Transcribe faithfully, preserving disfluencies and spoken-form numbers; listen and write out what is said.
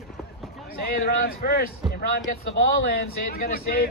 Sayed runs first. Imran gets the ball in. Sayed's gonna save.